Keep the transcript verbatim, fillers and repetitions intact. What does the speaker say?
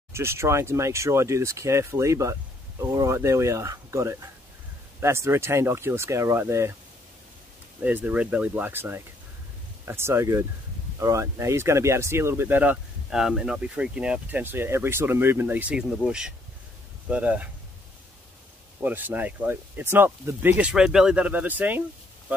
Just trying to make sure I do this carefully, but all right, there we are. Got it. That's the retained ocular scale right there. There's the red belly black snake. That's so good. All right, now he's gonna be able to see a little bit better um, and not be freaking out potentially at every sort of movement that he sees in the bush. But uh, what a snake. Like, it's not the biggest red belly that I've ever seen, but